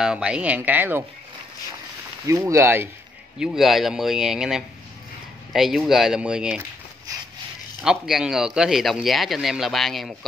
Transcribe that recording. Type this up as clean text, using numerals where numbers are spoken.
7.000 cái luôn. Vú gời là 10.000 anh em. Đây vú gời là 10.000. Ốc găng ngược thì đồng giá cho anh em là 3.000 một con.